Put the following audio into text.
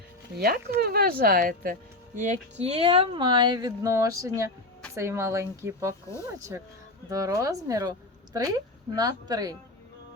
Як ви вважаєте, яке має відношення цей маленький пакуночок до розміру 3 на 3?